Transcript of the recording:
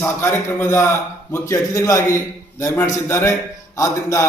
ಆ ಕಾರ್ಯಕ್ರಮದ ಮುಖ್ಯ ಅತಿಥಿಗಳಾಗಿ ದಯಮಾಡಿಸಿದ್ದಾರೆ. ಆದ್ದರಿಂದ.